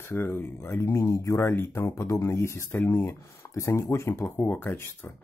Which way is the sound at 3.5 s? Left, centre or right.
Left.